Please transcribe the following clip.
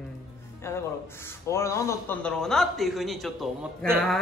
いやだからあれ何だったんだろうなっていうふうにちょっと思って。